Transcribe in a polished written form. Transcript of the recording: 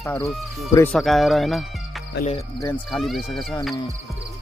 पुरै सकाएर होइन, अहिले ब्रेन्च खाली भइसकेको छ। अनि।